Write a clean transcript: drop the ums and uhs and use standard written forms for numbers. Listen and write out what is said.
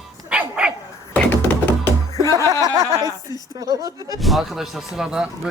Sıçtım ama. Arkadaşlar sırada.